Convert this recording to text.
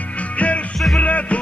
Pierwszy bratu.